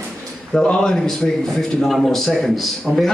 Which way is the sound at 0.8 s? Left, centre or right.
Centre.